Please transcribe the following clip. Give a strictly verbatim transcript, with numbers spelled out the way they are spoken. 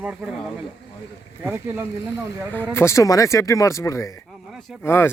ಮಾಡ್ಕೊಡ್ರಿ ಆಮೇಲೆ. ಅದಕ್ಕೆ ಇಲ್ಲೊಂದು ಇಲ್ಲಿಂದ ಒಂದು ಎರಡೂವರೆ ಫಸ್ಟು ಮನೆ ಸೇಫ್ಟಿ ಮಾಡಿಸ್ಬಿಡ್ರಿ. ಹಾಂ, ಮನೆ ಸೇಫ್ಟಿ. ಹಾಂ.